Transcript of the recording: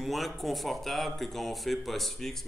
Moins confortable que quand on fait postfix.